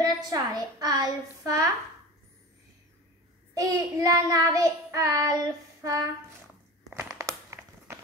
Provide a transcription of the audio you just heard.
Bracciale Alfa e la nave Alfa.